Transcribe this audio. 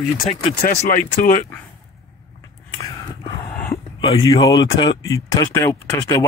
You take the test light to it, like you hold the test, you touch that.